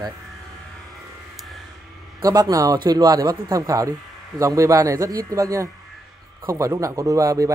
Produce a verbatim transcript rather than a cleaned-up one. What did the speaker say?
Đấy. Các bác nào chơi loa thì bác cứ tham khảo đi. Dòng bê ba này rất ít các bác nhá. Không phải lúc nào có đôi ba bê ba.